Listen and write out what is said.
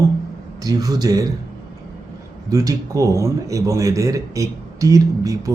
ত্রিভুজের দুইটি কোণ এবং এদের একটির